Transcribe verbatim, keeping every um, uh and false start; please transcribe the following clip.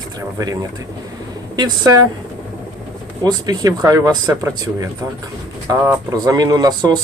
Треба вирівняти. І все. Успіхів, хай у вас все працює, так? А про заміну насосу.